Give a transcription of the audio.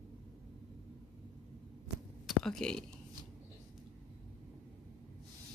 Okay.